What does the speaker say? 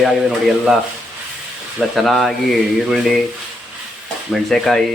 ಆಗಿದೆ ನೋಡಿ ಎಲ್ಲ ಎಲ್ಲ ಚೆನ್ನಾಗಿ ಈರುಳ್ಳಿ, ಮೆಣಸೆಕಾಯಿ.